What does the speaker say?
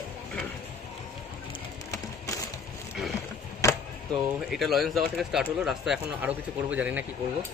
তো এটা লজেন্স দেওয়া থেকে স্টার্ট হলো রাস্তা। এখন আরও কিছু করবো, জানি না কি করবো।